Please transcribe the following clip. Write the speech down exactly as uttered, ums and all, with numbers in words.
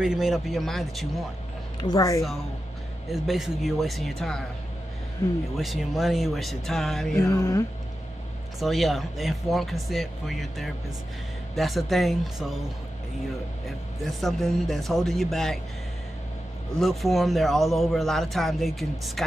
Already made up in your mind that you want. Right. So it's basically you're wasting your time. Mm. You're wasting your money, you're wasting your time, you know. Mm-hmm. So yeah, the informed consent for your therapist, that's a thing. So you, if there's something that's holding you back, look for them. They're all over. A lot of times they can Skype.